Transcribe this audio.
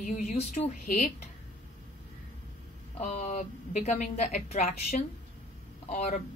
You used to hate becoming the attraction or